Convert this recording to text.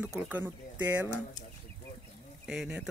Colocando tela. É, né?